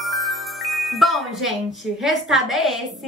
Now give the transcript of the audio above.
Bom, gente, o resultado é esse.